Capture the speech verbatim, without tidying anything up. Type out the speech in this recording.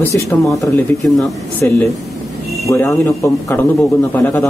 അവശിഷ്ടം മാത്രം ലഭിക്കുന്ന സെല്ല് ഗൊരാങ്ങിനൊപ്പം കടന്നുപോകുന്ന പല കഥാ.